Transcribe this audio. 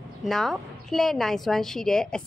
နောက်လှည့်နိုင်စွမ်းရှိတဲ့။